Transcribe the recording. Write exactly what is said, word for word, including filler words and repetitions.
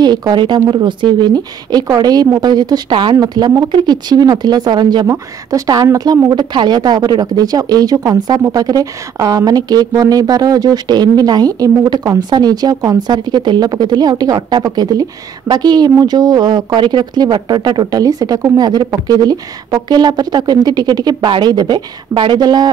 ଏଇ କଡ଼େଇଟା ମୋର ରୋଷେଇ ହୁଏନି। ଏଇ କଡ଼େଇ ମୋ ପାଖରେ ଯେହେତୁ ଷ୍ଟାଣ୍ଡ ନଥିଲା, ମୋ ପାଖରେ କିଛି ବି ନଥିଲା ସରଞ୍ଜାମ, ତ ଷ୍ଟାଣ୍ଡ ନଥିଲା, ମୁଁ ଗୋଟେ ଥାଳିଆ ତା ଉପରେ ରଖିଦେଇଛି। ଆଉ ଏଇ ଯେଉଁ କଂସା, ମୋ ପାଖରେ ମାନେ କେକ୍ ବନେଇବାର ଯେଉଁ ଷ୍ଟେନ୍ ବି ନାହିଁ, ଏ ମୁଁ ଗୋଟେ କଂସା ନେଇଛି। ଆଉ କଂସାରେ ଟିକେ ତେଲ ପକେଇଦେଲି ଆଉ ଟିକେ ଅଟା ପକେଇଦେଲି। ବାକି ମୁଁ ଯେଉଁ କରିକି ରଖିଥିଲି ବଟରଟା ଟୋଟାଲି, ସେଟାକୁ ମୁଁ ଆ ଦେହରେ ପକେଇଦେଲି। ପକେଇଲା ପରେ ତାକୁ ଏମିତି ଟିକେ ଟିକେ ବାଡ଼େଇ ଦେବେ। ବାଡ଼େଇ ଦେଲା।